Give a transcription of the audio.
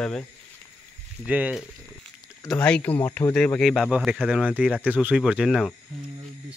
ଏବେ ଯେ ତ ଭାଇ, ମଠ ଭିତରେ କେହି ବାବା ଦେଖା ଦେଉନାହାନ୍ତି, ରାତି ସବୁ ଶୋଇ ପଡ଼ିଛନ୍ତି ନା?